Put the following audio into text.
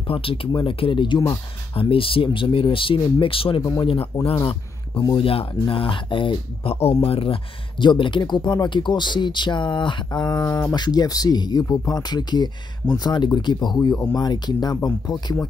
Patrick Mwenda, Kennedy Juma, Hamisi Mzamiru Yassin, Miquissone pamoja na Onana pamoja na Omar Jobe. Lakini kwa upande wa kikosi cha Mashujaa FC yupo Patrick Munthali, golikipa huyu Omari Kindamba, Mpoki.